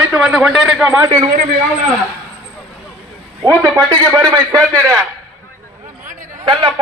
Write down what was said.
வந்து கொண்டிருக்க மாட்டின் உரிமையாளர் ஊத்து பட்டிக்கு பெருமை சேர்த்திட. செல்ல.